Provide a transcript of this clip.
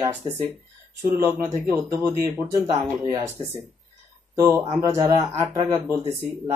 আসতেছে, শুরু লগ্ন থেকে অদ্যবধি পর্যন্ত আমল হয়ে আসতেছে। তো আমরা যারা 8 রাকাত বলতেছি,